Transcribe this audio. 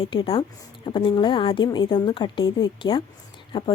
ഇടാം. അപ്പോൾ നിങ്ങൾ ആദ്യം ഇതൊന്ന് കട്ട് ചെയ്ത് വെക്കുക. അപ്പോൾ